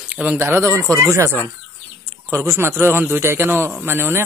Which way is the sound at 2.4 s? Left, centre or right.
Right.